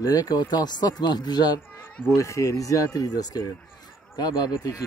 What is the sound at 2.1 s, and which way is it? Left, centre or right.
Speech, left.